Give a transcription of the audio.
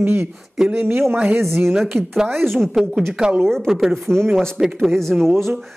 Elemi é uma resina que traz um pouco de calor para o perfume, um aspecto resinoso.